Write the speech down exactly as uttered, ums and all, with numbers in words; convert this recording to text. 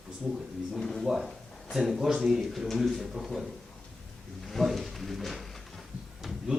Послухайте, візьміть до уваги. Це не кожний рік революція проходить. Вбивають людей. Люди.